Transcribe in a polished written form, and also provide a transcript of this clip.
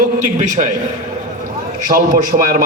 যৌক্তিক বিষয়ে স্বল্প সময়ের।